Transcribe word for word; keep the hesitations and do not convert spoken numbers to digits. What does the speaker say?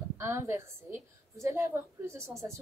Inversée, vous allez avoir plus de sensations.